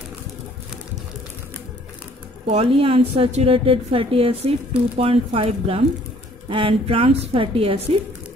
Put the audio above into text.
Polyunsaturated fatty acid 2.5 gram and trans fatty acid.